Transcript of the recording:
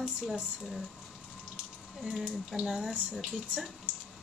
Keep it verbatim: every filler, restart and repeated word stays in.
Las eh, empanadas eh, pizza.